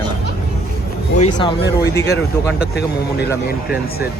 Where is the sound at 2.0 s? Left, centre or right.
Left.